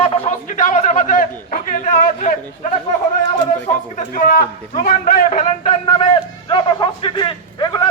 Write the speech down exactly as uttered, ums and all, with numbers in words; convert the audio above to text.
অপসংস্কৃতি আমাদের মাঝে ঢুকিয়ে দেওয়া হয়েছে, যেটা কখনোই আমাদের সংস্কৃতি ছিল না। রোমান ডাই ভ্যালেন্টাইন নামে যে অপসংস্কৃতি, এগুলা।